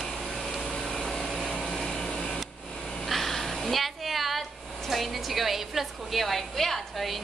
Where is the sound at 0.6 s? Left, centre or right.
Centre.